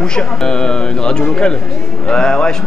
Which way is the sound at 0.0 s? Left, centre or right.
Centre.